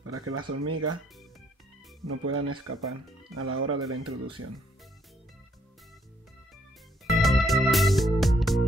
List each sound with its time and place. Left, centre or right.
0.0 s speech: right
2.0 s speech: right
7.1 s music: centre